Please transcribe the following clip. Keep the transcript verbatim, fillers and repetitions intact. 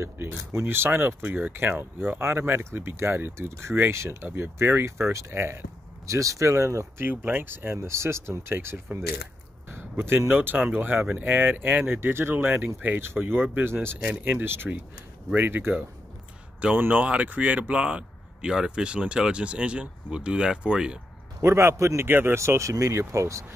When you sign up for your account, you'll automatically be guided through the creation of your very first ad. Just fill in a few blanks and the system takes it from there. Within no time, you'll have an ad and a digital landing page for your business and industry ready to go. Don't know how to create a blog? The artificial intelligence engine will do that for you. What about putting together a social media post?